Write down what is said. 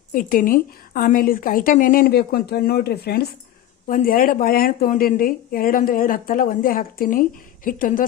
ಇಟ್ಟೀನಿ. ಆಮೇಲೆ ಇದಕ್ಕೆ ಐಟಮ್ ಏನೇನು ಬೇಕು ಅಂತ ಹೇಳಿ ನೋಡಿರಿ ಫ್ರೆಂಡ್ಸ್. ಒಂದು ಎರಡು ಬಾಳೆಹಣ್ಣು ತೊಗೊಂಡೀನಿ ರೀ. ಎರಡು ಅಂದ್ರೆ ಎರಡು ಹತ್ತಲ್ಲ, ಒಂದೇ ಹಾಕ್ತೀನಿ. ಹಿಟ್ಟೊಂದು.